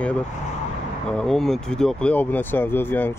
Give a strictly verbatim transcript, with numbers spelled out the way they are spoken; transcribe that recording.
Bir o'n minut video qilay, obunachilarimiz yozgani.